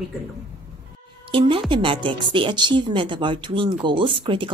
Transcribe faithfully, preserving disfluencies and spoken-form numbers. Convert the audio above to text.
Curriculum. In mathematics, the achievement of our twin goals, critical